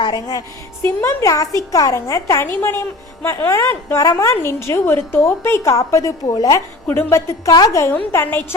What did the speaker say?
சிம்மம் ராசிக்காரங்க தனிமணி மரமா நின்று ஒரு தோப்பை காப்பது போல குடும்பத்துக்காகவும் தன்னை